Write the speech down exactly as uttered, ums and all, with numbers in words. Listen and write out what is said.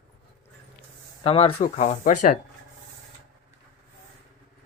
તમારે શું ખાવાનું? પ્રસાદ?